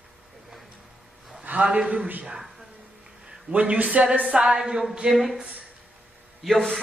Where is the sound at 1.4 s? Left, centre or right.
Right.